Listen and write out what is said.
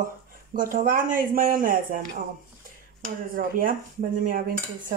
Gotowane i z majonezem. O, może zrobię. Będę miała więcej.